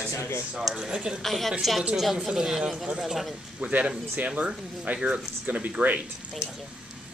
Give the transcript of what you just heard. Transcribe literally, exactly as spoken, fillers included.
Sorry. I get a quick picture of the have Jack and Jill two of you for the, coming out November uh, article? eleventh. With Adam Sandler, I hear it's going to be great. Thank you.